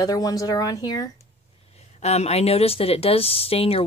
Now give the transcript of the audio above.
Other ones that are on here. I noticed that it does stain your